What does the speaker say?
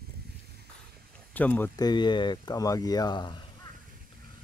전봇대 위에 까마귀야.